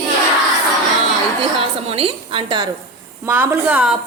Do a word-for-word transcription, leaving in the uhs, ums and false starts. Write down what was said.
ఆ, ఇతిహాసము అని అంటారు. మామూలుగా.